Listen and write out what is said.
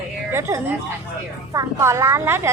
เดี๋ยวถึง ฝั่งเกาะล้านแล้วเดี๋ยว